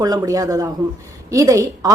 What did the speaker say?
கொள்ள முடியாததாகும். இதை